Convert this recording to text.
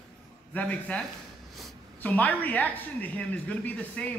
Does that make sense? So my reaction to him is going to be the same.